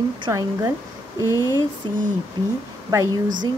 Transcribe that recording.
Triangle ACB by using.